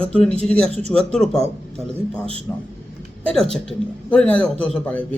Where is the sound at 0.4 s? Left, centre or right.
Centre.